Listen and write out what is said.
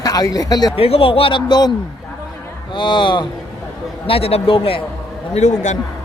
เอาอีกแล้วเรื่องเห็นเขาบอกว่าดำดง เออ น่าจะดำดงแหละผมไม่รู้เหมือนกัน